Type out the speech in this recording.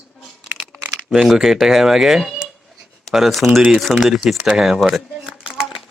Mango কেকটা খাই আগে, পরে সুন্দরী সুন্দরী চিপসটা খাই পরে।